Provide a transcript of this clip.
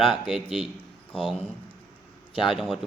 ระเกจิของ ชาวจังหวัด